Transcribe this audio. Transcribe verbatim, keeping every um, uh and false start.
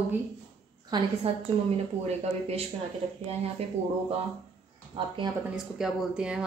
होगी खाने के साथ। जो मम्मी ने पूड़े का भी पेस्ट बना के रख लिया है यहाँ पे, पूड़ों का, आपके यहाँ पता नहीं इसको क्या बोलते हैं।